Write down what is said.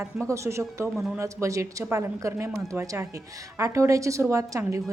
असू शकतो, म्हणूनच बजेटचे पालन करणे महत्त्वाचे आहे. आठवड्याची सुरुवात चांगली होईल.